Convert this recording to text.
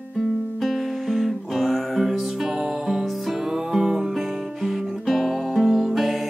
Words fall through me and always.